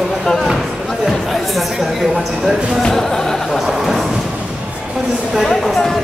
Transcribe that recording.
が到着するまで、しばらくお待ちいただきますようお願い申し上げます。本日体験ご参加。